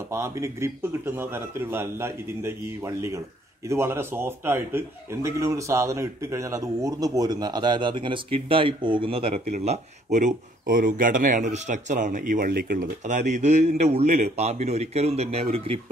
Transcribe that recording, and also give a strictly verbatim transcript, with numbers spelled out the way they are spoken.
പാമ്പിന് grip കിട്ടുന്ന തരത്തിലുള്ള അല്ല ഇതിന്റെ ഈ വള്ളികൾ. ഇത് വളരെ സോഫ്റ്റായിട്ട് എന്തെങ്കിലും ഒരു സാധനം ഇട്ട് കഴിഞ്ഞാൽ അത് ഊർന്നു പോരുന്ന, അതായത് അതിങ്ങനെ സ്കിഡായി പോകുന്ന തരത്തിലുള്ള ഒരു ഒരു ഘടനയാണ്, ഒരു സ്ട്രക്ചറാണ് ഈ വള്ളിക്കുള്ളത്. അതായത് ഇതിന്റെ ഉള്ളിൽ പാമ്പിന് ഒരിക്കലും തന്നെ ഒരു ഗ്രിപ്പ്.